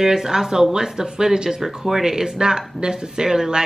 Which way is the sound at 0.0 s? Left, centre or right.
Centre.